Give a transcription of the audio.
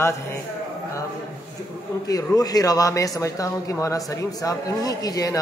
हैं, उनकी रूह रवा मैं समझता हूँ कि मौलाना सलीम साहब इन्हीं की जो है ना।